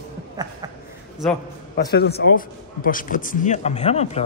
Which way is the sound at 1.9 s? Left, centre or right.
Left.